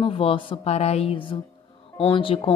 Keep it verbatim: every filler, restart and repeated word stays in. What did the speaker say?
No vosso paraíso, onde com